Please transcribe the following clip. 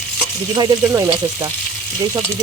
দিদিভাইদের জন্য এই মেসেজটা, যেই সব দিদি।